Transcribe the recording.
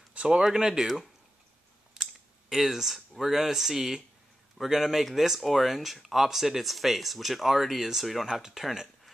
So what we're going to do is we're going to make this orange opposite its face, which it already is, so we don't have to turn it.